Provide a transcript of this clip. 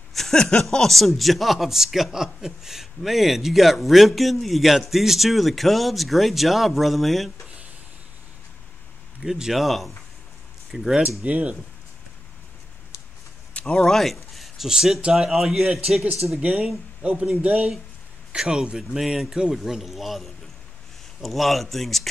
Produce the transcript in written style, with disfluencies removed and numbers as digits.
Awesome job, Scott. Man, you got Ripken. You got these two of the Cubs. Great job, brother, man. Good job. Congrats again. All right. So sit tight. Oh, you had tickets to the game opening day? COVID, man. COVID ruined a lot of it. A lot of things.